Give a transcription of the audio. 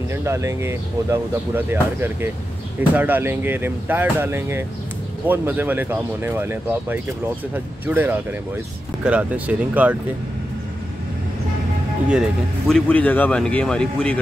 Engine डालेंगे, होदा होदा पूरा तैयार करके हिस्सा डालेंगे, रिम टायर डालेंगे, बहुत मज़े वाले काम होने वाले हैं। तो आप भाई के ब्लॉग से साथ जुड़े रहा करें बॉयज़। कराते हैं शेयरिंग कार्ड के, ये देखें पूरी पूरी जगह बन गई हमारी पूरी।